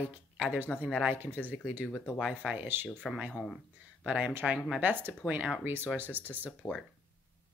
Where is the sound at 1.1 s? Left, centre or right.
Right.